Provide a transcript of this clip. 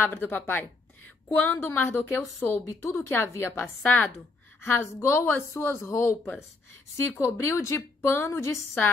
Do papai. Quando Mardoqueu soube tudo o que havia passado, rasgou as suas roupas, se cobriu de pano de saco.